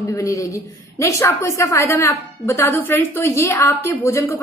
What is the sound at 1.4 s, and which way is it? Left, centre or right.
A woman's voice, left.